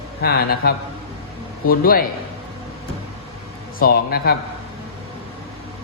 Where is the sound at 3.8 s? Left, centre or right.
Left.